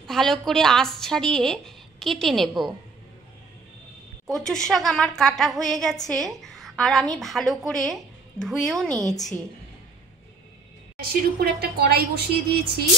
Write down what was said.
ভালো করে আঁশ ছাড়িয়ে কেটে নেব। কচুর শাক আমার কাটা হয়ে গেছে আর আমি ভালো করে ধুয়েও নিয়েছি। গ্যাসের উপর একটা কড়াই বসিয়ে দিয়েছি।